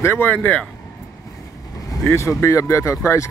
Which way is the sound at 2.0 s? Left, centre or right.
Left.